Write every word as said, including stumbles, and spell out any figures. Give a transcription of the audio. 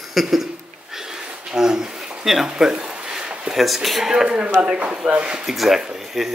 um, you know, but it has... It's a building a mother could love. Exactly. It